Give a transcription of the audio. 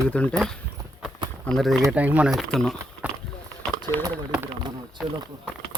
దిగుతుంటే అందరు దిగే టైంకి మనం ఎక్కుతున్నాం. చీకటి పడిద్దిరా మనం వచ్చేలోపు.